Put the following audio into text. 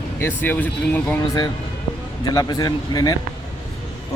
SC OBC Trinamool কংগ্রেসের জেলা president প্লেনের। তো।